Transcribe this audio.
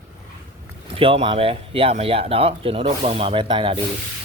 ပြောမှာပဲရမရတော့ကျွန်တော်တို့ပုံမှာပဲတိုင်းတာဒီ။